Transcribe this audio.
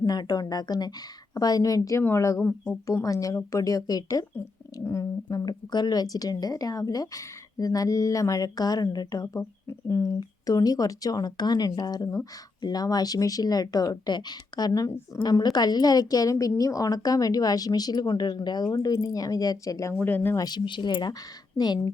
കേട്ടോ ഉണ്ടാക്കുന്നത്. അപ്പോൾ അതിന് വേണ്ടിയിട്ട് മുളകും ഉപ്പും മഞ്ഞൾപ്പൊടിയൊക്കെ ഇട്ട് നമ്മുടെ കുക്കറിൽ വെച്ചിട്ടുണ്ട്. രാവിലെ ഇത് നല്ല മഴക്കാറുണ്ട് കേട്ടോ. അപ്പോൾ തുണി കുറച്ച് ഉണക്കാനുണ്ടായിരുന്നു. എല്ലാം വാഷിംഗ് മെഷീനിലാണ് കേട്ടോ ഇട്ടേ. കാരണം നമ്മൾ കല്ലിലലക്കിയാലും പിന്നെയും ഉണക്കാൻ വേണ്ടി വാഷിംഗ് മെഷീനിൽ കൊണ്ടുവരുന്നുണ്ട്. അതുകൊണ്ട് പിന്നെ ഞാൻ വിചാരിച്ചു എല്ലാം കൂടി ഒന്ന് വാഷിംഗ് മെഷീനിലിടാം.